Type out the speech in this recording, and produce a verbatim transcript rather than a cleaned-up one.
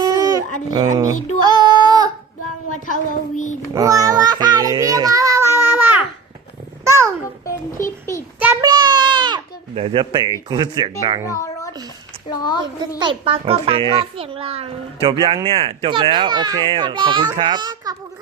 อันนี้อันนี้ดวงดวงวัฒวีน อ๋อโอเค ว้าวว้าวว้าวว้าวต้องก็เป็นที่ปิดจำเร็จ เดี๋ยวจะเตะกูเสียงดัง ล้อรถล้อจะเตะปากก็ โอเค ปากก็เสียงดัง จบยังเนี่ย จบแล้ว โอเค ขอบคุณครับ ขอบคุณ